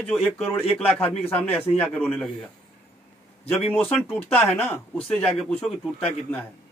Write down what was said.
जो 1 करोड़ 1 लाख आदमी के सामने ऐसे ही आकर रोने लगेगा। जब इमोशन टूटता है ना, उससे जाके पूछो कि टूटता कितना है।